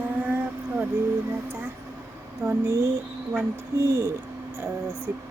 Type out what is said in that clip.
บ สวัสดีนะจ๊ะ ตอนนี้วันที่